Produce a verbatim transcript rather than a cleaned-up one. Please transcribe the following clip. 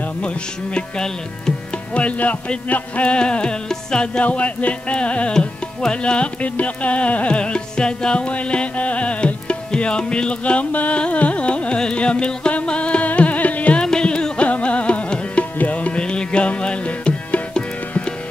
مش مكل ولا حد حال سادة ولا آل، ولا حد حال سادة ولا آل. يا من الغمال يا من الغمال يا من الغمال يا من الجمال.